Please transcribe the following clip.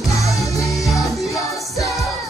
Lively up yourself.